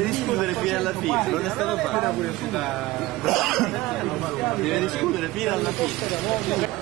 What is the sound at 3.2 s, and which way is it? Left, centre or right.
Speech, centre.